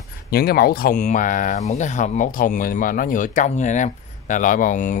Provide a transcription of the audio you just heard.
Những cái mẫu thùng mà những cái mẫu thùng mà nó nhựa trong như này anh em là loại bằng.